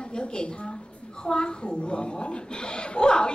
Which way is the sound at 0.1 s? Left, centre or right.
Left.